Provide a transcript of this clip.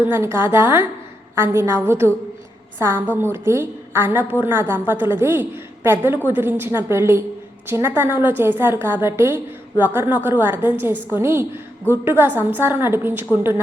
ఉందని కాదా అంది నవ్వుతూ. సాంబమూర్తి అన్నపూర్ణ దంపతులది పెద్దలు కుదిరించిన పెళ్ళి. చిన్నతనంలో చేశారు కాబట్టి ఒకరినొకరు అర్థం చేసుకుని గుట్టుగా సంసారం నడిపించుకుంటున్నారు.